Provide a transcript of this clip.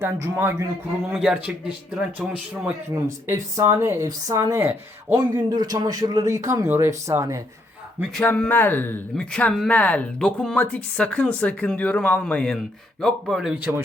Cuma günü kurulumu gerçekleştiren çamaşır makinemiz. Efsane, efsane. 10 gündür çamaşırları yıkamıyor, efsane. Mükemmel, mükemmel. Dokunmatik sakın sakın diyorum almayın. Yok böyle bir çamaşır.